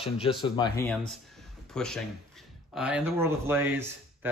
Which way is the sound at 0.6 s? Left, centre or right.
Centre.